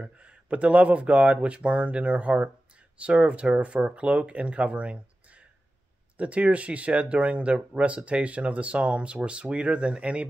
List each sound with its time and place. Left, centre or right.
0.0 s speech: right